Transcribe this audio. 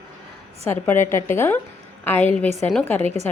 సరిపడేటట్టుగా oil వేసాను కర్రీకి.